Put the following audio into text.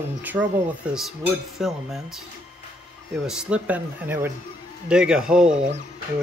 Trouble with this wood filament. It was slipping and it would dig a hole.